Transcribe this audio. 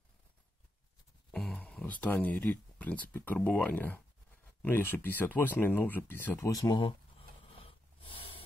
Останній рік, в принципі, карбування. Ну, є ще 58-й, але вже 58-го.